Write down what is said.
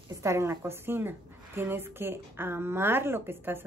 Estar en la cocina. Tienes que amar lo que estás